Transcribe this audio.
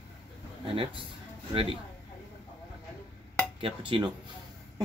And it's ready. Cappuccino.